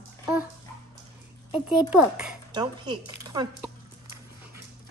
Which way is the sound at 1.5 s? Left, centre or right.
Centre.